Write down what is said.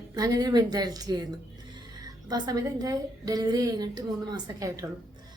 അങ്ങനെ ഒരു മെൻറ്റാലിറ്റി ആയിരുന്നു. അപ്പോൾ ആ സമയത്ത് എൻ്റെ ഡെലിവറി കഴിഞ്ഞിട്ട് 3 മാസമൊക്കെ ആയിട്ടുള്ളൂ.